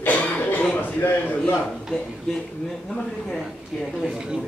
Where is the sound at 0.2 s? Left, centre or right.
Left.